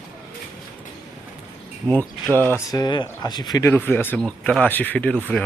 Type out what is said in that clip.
মুখটা আছে 80 ফিটের উপরে আছে, মুখটা 80 ফিটের উপরে।